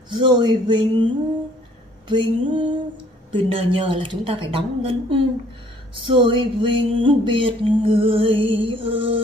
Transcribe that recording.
Rồi vĩnh, vĩnh, từ n nhờ là chúng ta phải đóng ngân. Rồi vĩnh biệt người ơi.